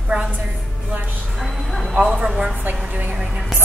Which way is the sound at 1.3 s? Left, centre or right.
Centre.